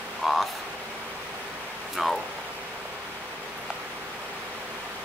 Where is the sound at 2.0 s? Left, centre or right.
Centre.